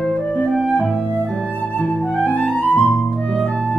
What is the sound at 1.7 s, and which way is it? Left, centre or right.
Music, left.